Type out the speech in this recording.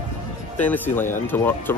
Fantasyland to